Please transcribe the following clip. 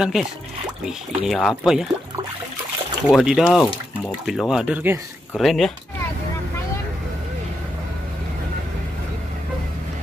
Guys. Wih, ini apa ya? Wadidaw, mobil loader guys, keren ya.